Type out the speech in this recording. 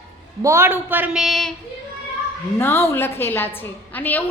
Board ઉપર મેં 9 લખેલા છે અને એવું.